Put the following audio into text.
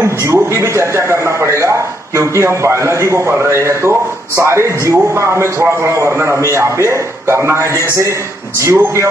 जीवों की भी चर्चा करना पड़ेगा, क्योंकि हम बायोलॉजी को पढ़ रहे हैं तो सारे जीवों का हमें थोड़ा थोड़ा वर्णन हमें यहाँ पे करना है। जैसे जीवों के।